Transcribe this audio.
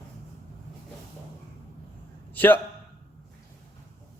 쉬어.